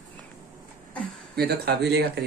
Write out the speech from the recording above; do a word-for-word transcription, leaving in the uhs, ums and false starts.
मैं तो खा भी लेगा।